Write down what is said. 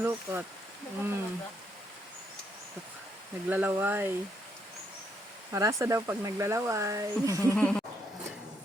Lukot. Naglalaway. Marasa daw pag naglalaway.